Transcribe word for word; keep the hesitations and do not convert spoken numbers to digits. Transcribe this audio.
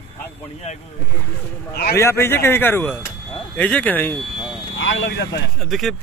भैया आप एजे के हैं का रुआ? एजे के हैं? आग लग जाता है। अब देखिए।